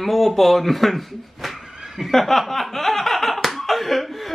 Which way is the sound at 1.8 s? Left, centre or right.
Centre.